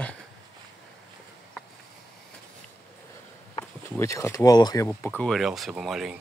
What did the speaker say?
Вот в этих отвалах я бы поковырялся бы маленько.